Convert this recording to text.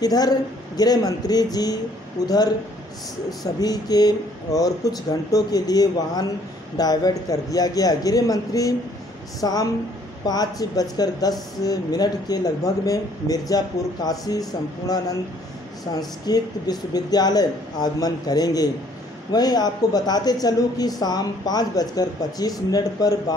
इधर गृह मंत्री जी उधर सभी के और कुछ घंटों के लिए वाहन डाइवर्ट कर दिया गया। गृह मंत्री शाम 5:10 के लगभग में मिर्ज़ापुर काशी संपूर्णानंद संस्कृत विश्वविद्यालय आगमन करेंगे। वहीं आपको बताते चलूँ कि शाम 5:25 पर।